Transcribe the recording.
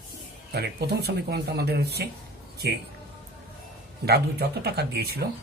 তাহলে প্রথম সমীকরণটা আমাদের হচ্ছে যে দাদু যত টাকা দিয়েছিল।